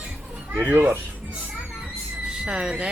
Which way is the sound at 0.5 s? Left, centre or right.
Right.